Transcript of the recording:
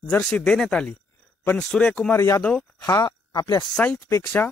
Jersey देण्यात आली, पण सूर्यकुमार यादव हा आपल्या साईजपेक्षा.